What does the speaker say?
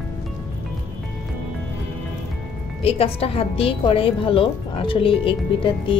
এই কাজটা হাত দিয়ে করাই ভালো, আসলে এগ বিটার দিয়ে।